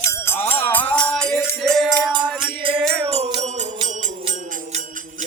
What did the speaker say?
येथे आलिये ओ.